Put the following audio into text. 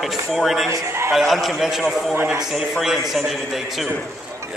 Pitched 4 innings, got an unconventional 4-inning save for you and send you to day two.